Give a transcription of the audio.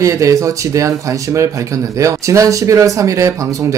대해서 지대한 관심을 밝혔는데요. 지난 11월 3일에 방송된